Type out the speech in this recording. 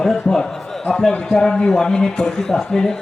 भारतभर आपल्या विचारांनी, वाणीने परिचित असलेले.